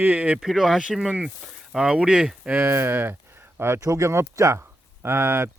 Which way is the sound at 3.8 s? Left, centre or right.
Right.